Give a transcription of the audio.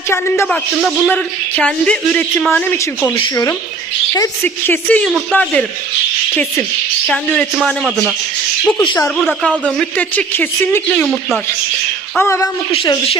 Kendimde baktığımda bunları kendi üretimhanem için konuşuyorum. Hepsi kesin yumurtlar derim. Kesin. Kendi üretimhanem adına. Bu kuşlar burada kaldığı müddetçe kesinlikle yumurtlar. Ama ben bu kuşları dışarı